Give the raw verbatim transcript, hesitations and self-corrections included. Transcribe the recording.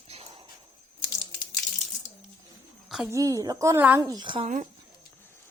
ขยี้แล้วก็ล้างอีกครั้ง